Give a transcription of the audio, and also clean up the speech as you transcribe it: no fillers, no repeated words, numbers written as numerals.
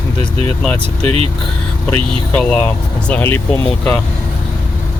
Десь 19 рік приїхала, взагалі помилка.